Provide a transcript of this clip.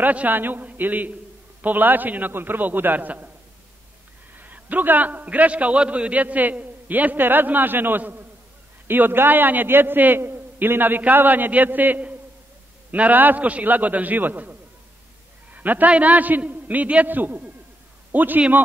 Vraćanju ili povlačenju nakon prvog udarca. Druga greška u odgoju djece jeste razmaženost i odgajanje djece ili navikavanje djece na raskoš i lagodan život. Na taj način mi djecu učimo.